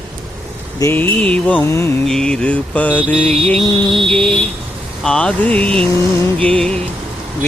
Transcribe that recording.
தெய்வம் இருப்பது எங்கே? அது இங்கே.